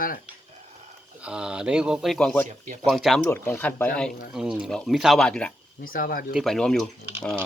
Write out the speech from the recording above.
ได้ก็กวางจามโลด กวางคัดไปไอ้ ก็มี 20 บาทอยู่น่ะ มี 20 บาทอยู่ ติ๊กไปนวมอยู่